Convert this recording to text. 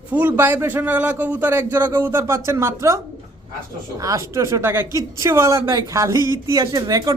ফুল vibration ওয়ালা কবুতর, এক জোড়া কবুতর পাচ্ছেন মাত্র 800 টাকা। কিচ্ছু বলার নাই, খালি ইতিহাসের রেকর্ড।